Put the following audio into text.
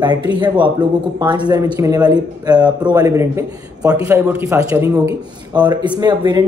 Battery है वो आप लोगों को 5000 mAh की मिलने वाली प्रो वाले वेरिएंट में 45 वोल्ट की फास्ट चार्जिंग होगी। और इसमें अब वेरिएंट।